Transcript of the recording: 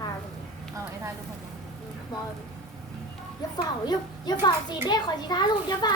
เอาไอ้ถ่ายรูปของ บ่ อย่าฟ้าว อย่าฟ้าวสีดเด้ ข่อยสิถ่ายรูป อย่าฟ้าว